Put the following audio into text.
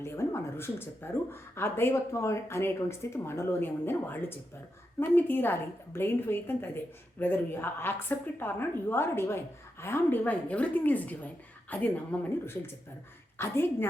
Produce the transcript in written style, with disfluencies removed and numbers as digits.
లేవని మన ఋషులు చెప్పారు. ఆ దైవత్వం అనేటువంటి స్థితి మనలోనే ఉందని వాళ్ళు చెప్పారు. నమ్మి తీరాలి. బ్లైండ్ ఫెయిత్ అంటే అదే. Whether you accept it or not, you are divine, I am divine, everything is divine. అది నమ్మమని ఋషులు చెప్పారు. అదే.